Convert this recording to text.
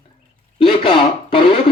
లేక పరలోక.